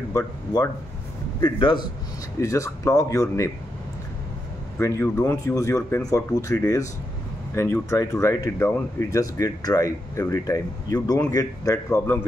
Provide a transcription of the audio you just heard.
But what it does is just clog your nib. When you don't use your pen for 2-3 days and you try to write it down, it just gets dry every time. You don't get that problem.